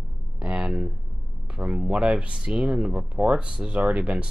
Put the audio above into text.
And from what I've seen in the reports, there's already been